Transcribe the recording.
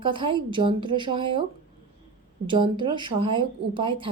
কথায় যন্ত্র সহায়ক উপায়।